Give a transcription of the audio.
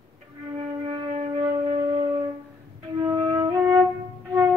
(no speech)